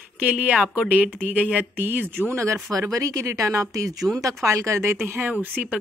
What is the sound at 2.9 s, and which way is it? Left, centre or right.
Speech, right.